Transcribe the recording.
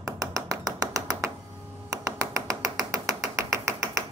(no speech)